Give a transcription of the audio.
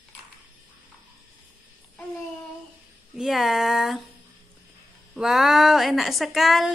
Iya. Wow, enak sekali.